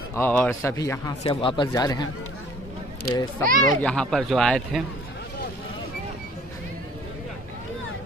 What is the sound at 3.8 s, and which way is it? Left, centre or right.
Speech, centre.